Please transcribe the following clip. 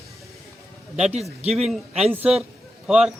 That is giving answer for.